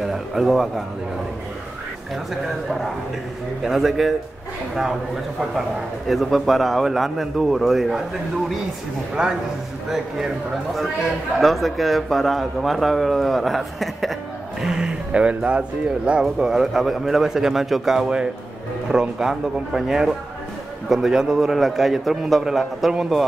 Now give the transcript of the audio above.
Algo bacano, dígale. Que no se quede parado. Que no se quede parado, porque eso fue parado. Eso fue parado, ¿verdad? Anden duro, digo. Anden durísimo, plánchese si ustedes quieren, pero no se queden parados. No se queden parados, que más rápido lo desbarate. Es verdad, sí, es verdad, loco. A mí las veces que me han chocado es roncando, compañero. Cuando yo ando duro en la calle, todo el mundo abre la, todo el mundo